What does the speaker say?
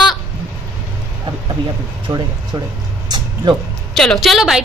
अभी अभी अभी छोड़ेगा छोड़ेगा, लो। चलो चलो भाई।